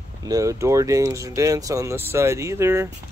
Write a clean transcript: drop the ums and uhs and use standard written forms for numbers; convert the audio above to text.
No door dings or dents on this side either.